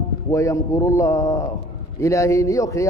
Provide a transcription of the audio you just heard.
Wayamkuru llah, ilaahayniyo.